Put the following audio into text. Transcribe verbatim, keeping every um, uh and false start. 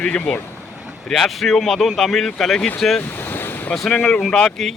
ഇരിക്കുമ്പോൾ രാഷ്ട്രീയവും മതവും തമ്മിൽ കലഹിച്ച് പ്രശ്നങ്ങൾ ഉണ്ടാക്കി.